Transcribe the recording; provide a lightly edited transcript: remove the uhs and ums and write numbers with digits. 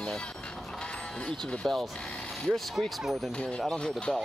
There. In each of the bells. Yours squeaks more than hearing. I don't hear the bell.